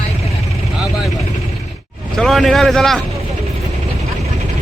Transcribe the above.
हा, bye bye. चलो, निघाले, चला.